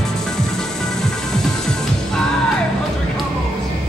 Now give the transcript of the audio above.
500 combos.